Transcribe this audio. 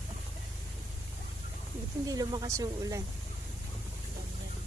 Ba't hindi lumakas yung ulan?